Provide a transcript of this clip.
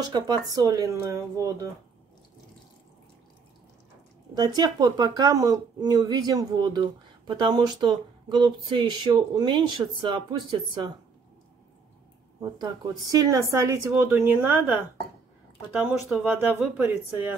Немножко подсоленную воду. До тех пор, пока мы не увидим воду, потому что голубцы еще уменьшатся, опустятся. Вот так вот. Сильно солить воду не надо, потому что вода выпарится и